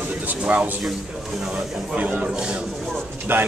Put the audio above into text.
That just wows you, on the field or dining.